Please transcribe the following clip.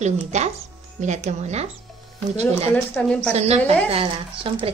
Plumitas, mirad qué monas, muy chulas. Los colores también Son una pasteles. Pasada, son.